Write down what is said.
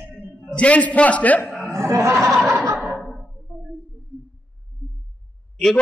Gents first है। एगो।